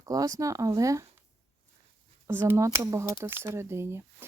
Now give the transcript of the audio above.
Класна, але занадто багато всередині.